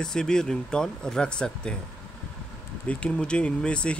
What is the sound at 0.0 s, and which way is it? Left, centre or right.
Speech, centre.